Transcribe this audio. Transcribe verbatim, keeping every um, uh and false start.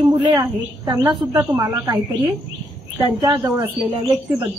मुले आहेत, त्यांना सुद्धा तुम्हाला काहीतरी त्यांच्याजवळ असलेल्या व्यक्तीबद्दल.